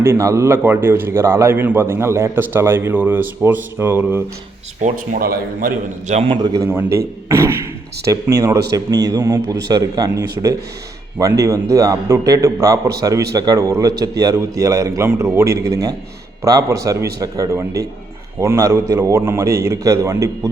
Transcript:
வண்டி நல்ல குவாலிட்டியாக வச்சுருக்காரு. அலாய் வீல்னு பார்த்தீங்கன்னா latest alloy wheel, ஒரு sports mode alloy wheel மாதிரி ஜம்முன்னு இருக்குதுங்க வண்டி. ஸ்டெப்னி, இதனோட ஸ்டெப்னி இதுவும் இன்னும் புதுசாக இருக்குது, அன்யூஸ்டு. வண்டி வந்து up to date, proper service record. 1,67,000 kilometre ஓடி இருக்குதுங்க. Proper service record வண்டி. 1.67 ஓடின மாதிரியே இருக்காது வண்டி. புது.